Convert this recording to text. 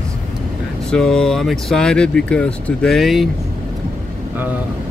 So I'm excited because today